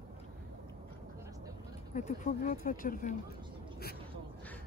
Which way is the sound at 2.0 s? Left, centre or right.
Left.